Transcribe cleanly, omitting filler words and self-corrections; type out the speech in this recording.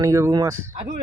বাবু মাছ।